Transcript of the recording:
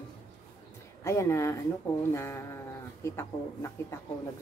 Ayan na, ano ko, nakita ko.